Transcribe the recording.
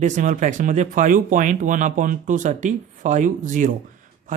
Decimal फ्रॅक्शनमध्ये 5.1 upon टूसाठी 50.